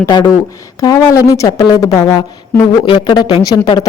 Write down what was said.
ఉంటాడు. కావాలని చెప్పలేదు బావా, నువ్వు ఎక్కడ టెన్షన్ పడతావు.